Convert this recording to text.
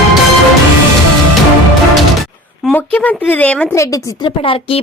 ముఖ్యమంత్రి రేవంత్ రెడ్డి చిత్రపటానికి